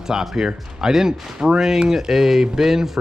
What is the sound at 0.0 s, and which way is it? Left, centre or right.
Speech, centre.